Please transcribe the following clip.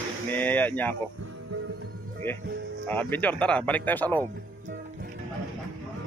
Niyaya niya ako. Okay. Mga adventure, tara, balik tayo sa loob.